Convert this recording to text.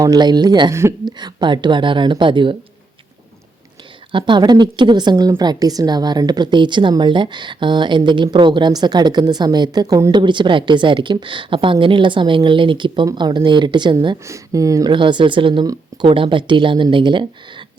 ഓൺലൈനിൽ ഞാൻ പാട്ട് പാടാറാണ് പതിവ്. അപ്പോൾ അവിടെ മിക്ക ദിവസങ്ങളിലും പ്രാക്ടീസ് ഉണ്ടാവാറുണ്ട്. പ്രത്യേകിച്ച് നമ്മളുടെ എന്തെങ്കിലും പ്രോഗ്രാംസൊക്കെ അടുക്കുന്ന സമയത്ത് കൊണ്ടുപിടിച്ച് പ്രാക്ടീസ് ആയിരിക്കും. അപ്പോൾ അങ്ങനെയുള്ള സമയങ്ങളിൽ എനിക്കിപ്പം അവിടെ നേരിട്ട് ചെന്ന് റിഹേഴ്സൽസിലൊന്നും കൂടാൻ പറ്റിയില്ല എന്നുണ്ടെങ്കിൽ.